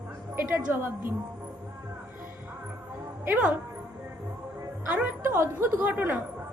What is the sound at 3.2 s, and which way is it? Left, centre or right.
Speech, right.